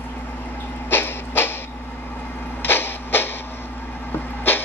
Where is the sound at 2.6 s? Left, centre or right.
Left.